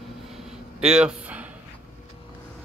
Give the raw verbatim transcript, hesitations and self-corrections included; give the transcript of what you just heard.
If